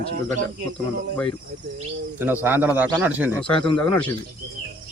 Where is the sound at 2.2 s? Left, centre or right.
Centre.